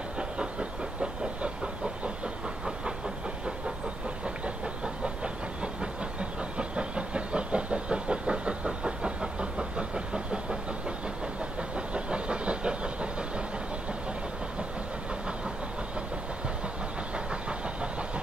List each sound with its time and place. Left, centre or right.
0.2 s train: right
1.4 s vehicle: right
4.8 s train: right
11.7 s train: right
17.1 s train: right